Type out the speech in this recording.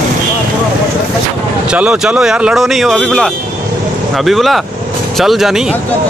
चलो चलो यार, लड़ो नहीं हो। अभी बुला, अभी बुला, चल जानी।